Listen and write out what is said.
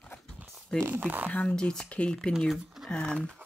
But it would be handy to keep in your